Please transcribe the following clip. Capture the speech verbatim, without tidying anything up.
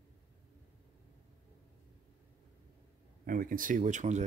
And we can see which ones